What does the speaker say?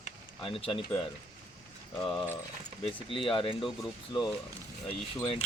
ఆయన చనిపోయారు. బేసిక్లీ ఆ రెండు గ్రూప్స్లో ఇష్యూ ఏంటి?